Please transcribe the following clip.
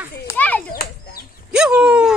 ¡Yujú!